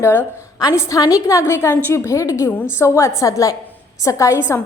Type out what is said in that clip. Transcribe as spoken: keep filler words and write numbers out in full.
आणि स्थानिक नागरिकांची भेट घेऊन संवाद साधलाय. सकाळी.